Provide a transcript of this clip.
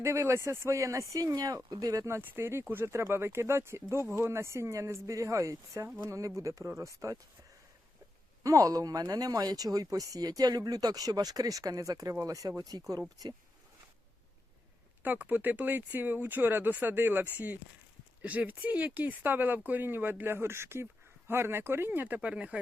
Дивилася своє насіння, 19-й рік уже треба викидати, довго насіння не зберігається, воно не буде проростати. Мало в мене, немає чого й посіяти. Я люблю так, щоб аж кришка не закривалася в оцій коробці. Так по теплиці вчора досадила всі живці, які ставила вкорінювати для горшків. Гарне коріння, тепер нехай.